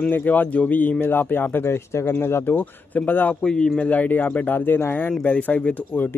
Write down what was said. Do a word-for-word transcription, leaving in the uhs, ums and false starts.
करने के बाद जो भी ईमेल आप यहाँ पे रजिस्टर करना चाहते हो, सिंपल आपको ईमेल आईडी यहाँ पे डाल देना है and verify with O T.